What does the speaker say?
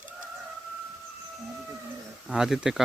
ആദ്യത്തെ.